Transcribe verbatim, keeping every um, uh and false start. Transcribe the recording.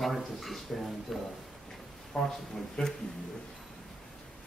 Scientist has spanned uh, approximately fifty years.